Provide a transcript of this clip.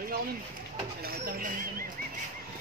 Kailangan.